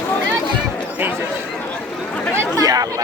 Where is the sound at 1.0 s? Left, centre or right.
Right.